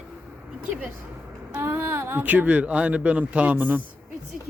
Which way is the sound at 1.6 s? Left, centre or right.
Right.